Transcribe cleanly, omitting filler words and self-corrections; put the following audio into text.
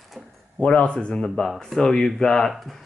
What else is in the box? So you've got